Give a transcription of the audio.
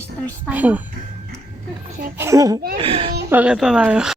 First tayo. Second baby. Bakit tayo?